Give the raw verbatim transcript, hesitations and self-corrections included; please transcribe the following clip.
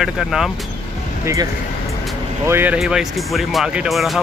का नाम, ठीक है। और ये रही भाई इसकी पूरी मार्केट। और रहा।